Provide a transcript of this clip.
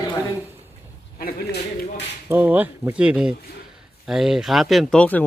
อันนั้นพื้นหนึ่งเรียกว่า โอ้ยเมื่อกี้นี่ ไอ้ขาเต้นโต๊ะใส่